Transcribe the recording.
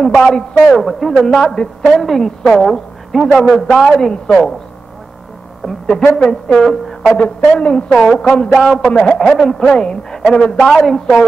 Embodied souls, but these are not descending souls, these are residing souls. The difference is a descending soul comes down from the heaven plane, and a residing soul